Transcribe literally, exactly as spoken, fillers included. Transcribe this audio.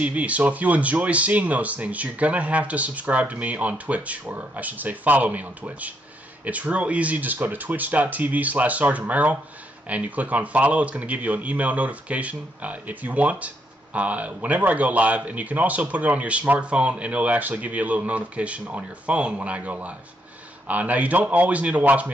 T V. So if you enjoy seeing those things, you're gonna have to subscribe to me on Twitch, or I should say follow me on Twitch. It's real easy. Just go to twitch dot T V slash Sergeant Merrill and you click on follow. It's gonna give you an email notification uh, if you want, uh, whenever I go live. And you can also put it on your smartphone and it'll actually give you a little notification on your phone when I go live. Uh, now, you don't always need to watch me.